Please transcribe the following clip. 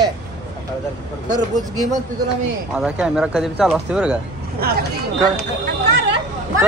खरबूज घे म्हणतो तुला मी. माझा कॅमेरा कधी बी चालू असते बरं का.